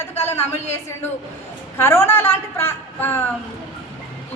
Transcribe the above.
పథకాలను అమలు చేసిండు. కరోనా లాంటి.